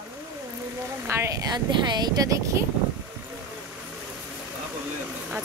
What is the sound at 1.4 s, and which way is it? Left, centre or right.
Speech, right.